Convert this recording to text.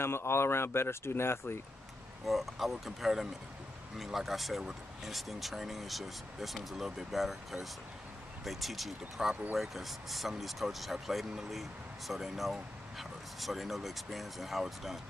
An all-around better student athlete. Well, I would compare them. I mean, like I said, with Instinct training, it's just this one's a little bit better because they teach you the proper way, because some of these coaches have played in the league, so they know the experience and how it's done.